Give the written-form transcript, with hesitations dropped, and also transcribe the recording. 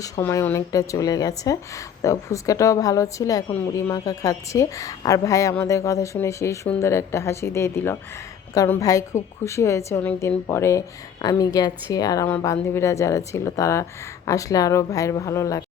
সময় অনেকটা চলে গেছে। তো ফুচকাটাও ভালো ছিল। এখন মুড়ি মাখা খাচ্ছি। আর ভাই আমাদের কথা শুনে সেই সুন্দর একটা হাসি দিয়ে দিল, কারণ ভাই খুব খুশি হয়েছে অনেক দিন পরে আমি গেছি। আর আমার বান্ধবীরা যারা ছিল তারা আসলে আরও ভাইয়ের ভালো লাগে।